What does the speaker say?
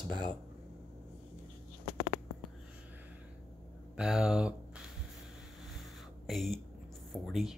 About 8:40.